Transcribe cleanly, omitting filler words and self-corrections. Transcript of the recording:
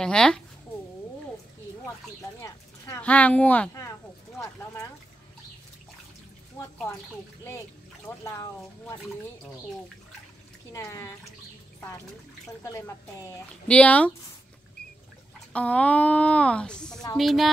ฮะ โอ้โหกี่งวดติดแล้วเนี่ย ห้างวด 5-6 งวดแล้วมั้ง งวดก่อนถูกเลขรถเรา งวดนี้ถูกพี่นาฝันเพิ่นก็เลยมาแปล เดี๋ยว อ๋อ มีหน้า